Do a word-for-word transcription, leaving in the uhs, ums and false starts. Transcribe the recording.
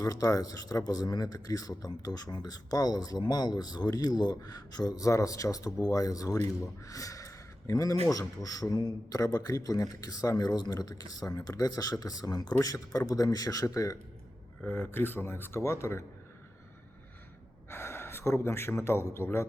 Звертаються, що треба замінити крісло, там, того, що воно десь впало, зламалось, згоріло, що зараз часто буває згоріло. І ми не можемо, тому що, ну, треба кріплення такі самі, розміри такі самі. Придеться шити самим. Коротше, тепер будемо ще шити е, крісла на екскаватори. Скоро будемо ще метал виплавляти.